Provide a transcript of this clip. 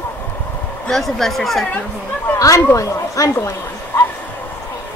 Both of us are stuck in a hole. I'm going on. I'm going on.